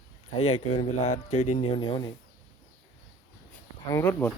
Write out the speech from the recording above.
ไถใหญ่เกินเวลาเจอดินเหนียวๆนี่ พังรถหมด